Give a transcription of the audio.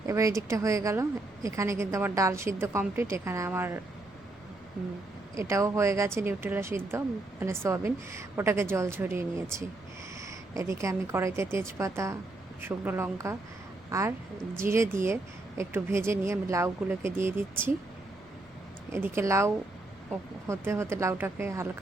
এবার এই দিকটা হয়ে গেল। এখানে কিন্তু আমার ডাল সিদ্ধ কমপ্লিট। এখানে আমার এটাও হয়ে গেছে নিউটেলা সিদ্ধ, মানে সোয়াবিন, ওটাকে জল ঝরিয়ে নিয়েছি। এদিকে আমি কড়াইতে তেজপাতা, শুকনো লঙ্কা আর জিরে দিয়ে একটু ভেজে নিয়ে আমি লাউগুলোকে দিয়ে দিচ্ছি। এদিকে লাউ হতে হতে লাউটাকে হালকা।